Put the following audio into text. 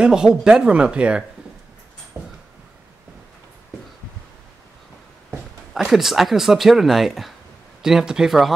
They have a whole bedroom up here. I could have slept here tonight. Didn't have to pay for a